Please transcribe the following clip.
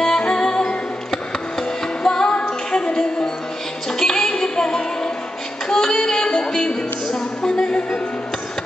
What can I do to gain you back? Could it ever be with someone else?